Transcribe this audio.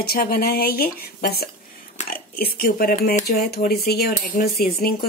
अच्छा बना है ये। बस इसके ऊपर अब मैं जो है थोड़ी सी ये ओरेगनो सीजनिंग को